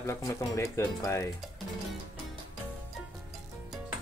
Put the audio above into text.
แล้วก็ไม่ต้องเล็กเกินไป